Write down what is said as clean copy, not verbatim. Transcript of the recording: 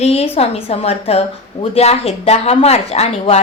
श्री स्वामी समर्थ. उद्या आहे 10 मार्च आणि वार.